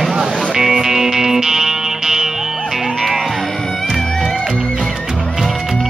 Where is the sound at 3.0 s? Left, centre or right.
Centre.